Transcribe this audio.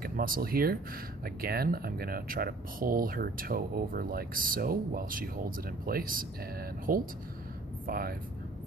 Muscle here. Again, I'm going to try to pull her toe over like so while she holds it in place, and hold. 5,